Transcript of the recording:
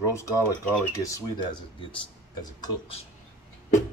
Roast garlic. Garlic gets sweet as it cooks.